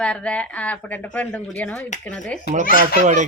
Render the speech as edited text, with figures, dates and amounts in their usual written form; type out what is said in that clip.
വേറെ അപ്പുട്ടന്റെ ഫ്രണ്ടും കൂടിയാണ് ഇരിക്കണത്. നമ്മള് പാട്ട് പാടി.